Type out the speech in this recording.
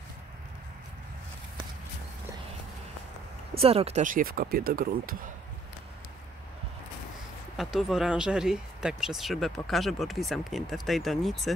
Za rok też je wkopię do gruntu. A tu w oranżerii, tak przez szybę pokażę, bo drzwi zamknięte w tej donicy.